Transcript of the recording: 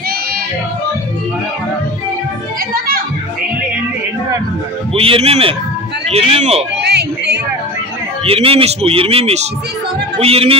Para para. 50 50 50 verdim ben. Bu 20 mi? 20 mi o? 20'ymiş bu, 20'ymiş. Bu 20.